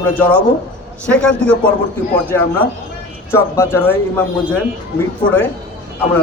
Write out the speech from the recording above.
আমরা জড়াবো। সেখান থেকে পরবর্তী পর্যায়ে আমরা চকবাজার হয়ে ইমামগঞ্জ হয়ে মিটফোর্ড হয়ে আমরা।